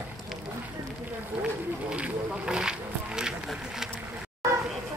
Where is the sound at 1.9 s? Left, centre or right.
Centre.